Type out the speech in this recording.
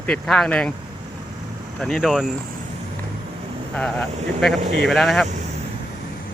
ติดข้างหนึ่ง ตอนนี้โดน ยึดใบขับขี่ไปแล้วนะครับ